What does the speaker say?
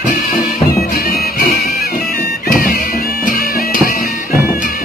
(no speech)